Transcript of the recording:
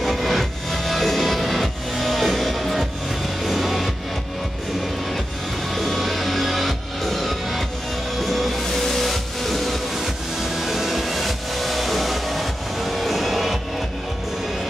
(no speech)